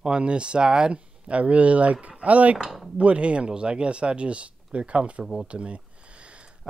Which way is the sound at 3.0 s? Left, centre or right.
Right.